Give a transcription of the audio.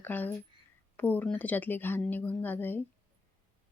पूर्ण त्याच्यातली घाण निघून जाते.